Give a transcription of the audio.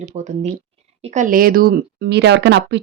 తీరిపోతుంది. ఇక లేదు మీరు ఎవరికైనా అప్పు